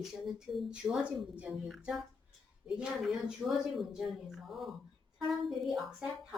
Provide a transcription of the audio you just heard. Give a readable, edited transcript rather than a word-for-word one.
은 주어진 문장이었죠. 왜냐하면 주어진 문장에서 사람들이 accept.